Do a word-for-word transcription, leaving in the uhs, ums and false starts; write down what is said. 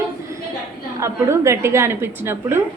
అప్పుడు గట్టిగా అనిపించినప్పుడు.